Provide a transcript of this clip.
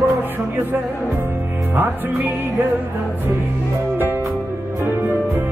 Wor schon Gesell, hatt mih Geld als ich.